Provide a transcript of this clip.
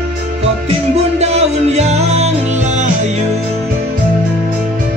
Kau timbun daun yang layu.